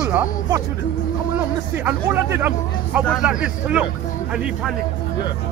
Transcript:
Watch with it. Come along, let's see. And all I did, I went like this to look, and he panicked. Yeah.